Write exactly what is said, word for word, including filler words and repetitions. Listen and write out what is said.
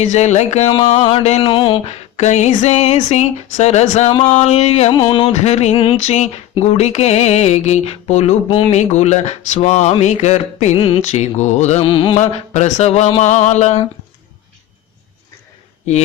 జలకమాడెను. కైసేసి సరసమాల్యమును ధరించి గుడికేగి పొలుపు మిగుల స్వామి కర్పించి గోదమ్మ ప్రసవమాల.